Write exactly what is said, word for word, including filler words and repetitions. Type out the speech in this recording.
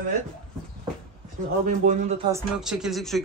Evet. Şimdi albayın boynunda tasma yok, çekilecek bir şey yok.